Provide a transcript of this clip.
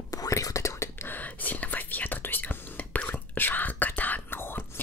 Бури, вот этого вот сильного ветра, то есть было жарко, да, но